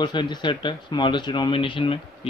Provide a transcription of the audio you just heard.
Fancy set है smallest denomination में।